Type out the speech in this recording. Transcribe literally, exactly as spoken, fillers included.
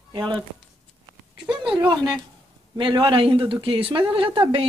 Ela tiver melhor, né? Melhor ainda do que isso, mas ela já tá bem.